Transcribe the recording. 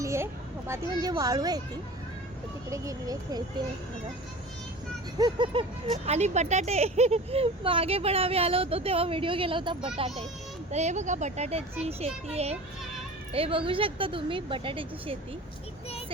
आहे. माती म्हणजे वाळू आहे ती. तर तिकडे गेली आहे, खेळते बघा. आणि बटाटे, मागे पण आम्ही आलो होतो तेव्हा व्हिडिओ केला होता बटाटे. तर हे बघा, बटाट्याची शेती आहे. हे बघू शकता तुम्ही बटाट्याची शेती.